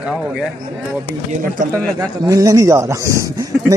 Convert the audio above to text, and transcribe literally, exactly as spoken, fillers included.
हो गया तो अभी ये लड़का मिलने नहीं जा रहा।